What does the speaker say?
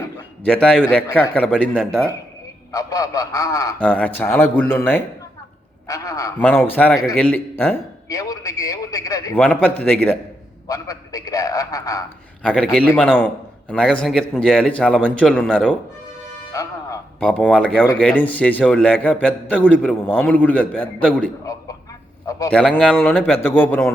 జటాయువు రెక్క అక్కడ పడిందంట. అబ్బా అబ్బా, ఆహా. చాలా గుళ్ళు ఉన్నాయి. ఆహాహా. మనం ఒకసారి అక్కడికి వెళ్ళి ఏ ఊరు దగ్గర అది? వనపర్తి దగ్గర. వనపర్తి దగ్గర. ఆహాహా. అక్కడికి వెళ్ళి మనం నగర సంకీర్తన చేయాలి. చాలా మంచి వాళ్ళు ఉన్నారు. ఆహాహా. పాపం వాళ్ళకి ఎవరు గైడెన్స్ చేసేవాళ్ళు లేక పెద్ద గుడి ప్రభు, మామూలు గుడి కాదు, పెద్ద గుడి. అబ్బా అబ్బా. తెలంగాణలోనే పెద్ద గోపురం.